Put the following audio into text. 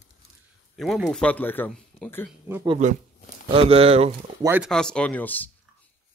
You want more fat like am? Okay, no problem. And White House onions.